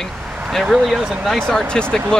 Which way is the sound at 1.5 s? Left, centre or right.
Centre.